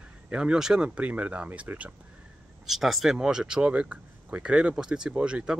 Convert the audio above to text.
Evo vam još jedan primer da vam ispričam. Šta sve može čovek koji kreira po slici Božjoj i tako.